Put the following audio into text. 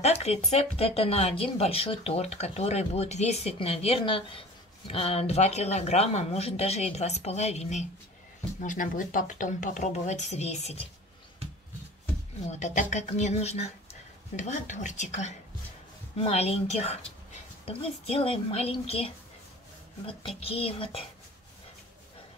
Так, рецепт это на один большой торт, который будет весить, наверное, 2 килограмма, может даже и 2,5. Можно будет потом попробовать взвесить. Вот, а так как мне нужно два тортика маленьких, то мы сделаем маленькие вот такие вот.